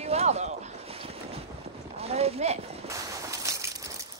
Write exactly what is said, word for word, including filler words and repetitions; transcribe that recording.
Well though, gotta admit.